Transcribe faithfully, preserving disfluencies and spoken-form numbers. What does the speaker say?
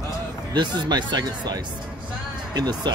This is my second slice in the sun.